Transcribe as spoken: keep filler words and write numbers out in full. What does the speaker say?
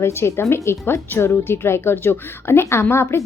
છે. તમે એકવાર જરૂરથી ટ્રાય કરજો. અને આમાં આપણે